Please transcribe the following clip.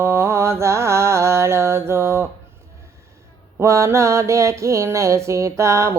જાળજો. One દેખીને Sita.